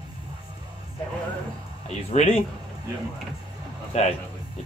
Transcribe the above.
I use ready? Yep. Okay.